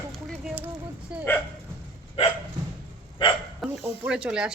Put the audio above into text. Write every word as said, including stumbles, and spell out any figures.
কুকুরে কেউ কেউ করছে। আমি ওপরে চলে।